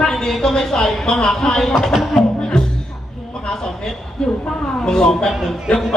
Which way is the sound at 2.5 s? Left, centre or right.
Left.